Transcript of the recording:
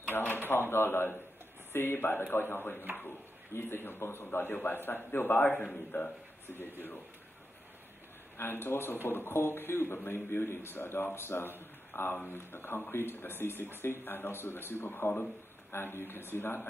然后创造了 C100的高强混凝土一次性泵送到620米的世界纪录。 And also for the core cube main buildings adopts the concrete, the C60, and also the super column. And you can see that.